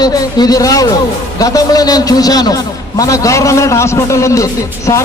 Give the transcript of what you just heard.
ఇది రావు. గతంలో నేను చూశాను, మన గవర్నమెంట్ హాస్పిటల్ ఉంది సార్.